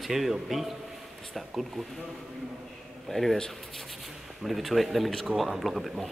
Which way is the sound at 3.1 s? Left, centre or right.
Centre.